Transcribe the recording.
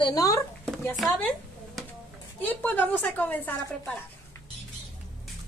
De Knorr, ya saben. Y pues vamos a comenzar a preparar.